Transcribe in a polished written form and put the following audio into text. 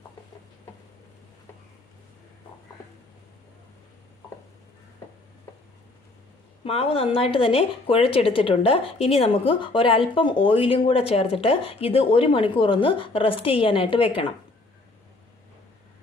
മാവ് നന്നായിട്ട് തന്നെ കുഴച്ചെടുത്തിട്ടുണ്ട്. ഇനി നമുക്ക് ഒരല്പം ഓയിലും കൂടെ ചേർത്തിട്ട് ഇത് 1 മണിക്കൂറൊന്ന് റെസ്റ്റ് ചെയ്യാനായിട്ട് വെക്കണം.